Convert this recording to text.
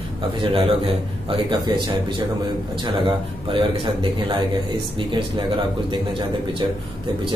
काफ़ी अच्छा डायलॉग है, बाकी काफ़ी अच्छा है। पिक्चर का मुझे अच्छा लगा, परिवार के साथ देखने लायक है। इस वीकेंड्स के लिए अगर आप कुछ देखना चाहते हैं पिक्चर तो ये पिक्चर।